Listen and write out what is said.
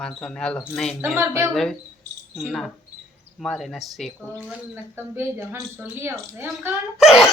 વાંધો નહીં, હાલો નહીં. તમારે બેવું? ના, મારે નથી શીખવું. તો તમે બે જાઓ, હંસો લઈ આવો, એમ કરવાનું.